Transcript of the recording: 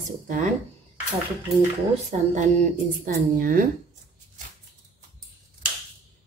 Masukkan satu bungkus santan instannya.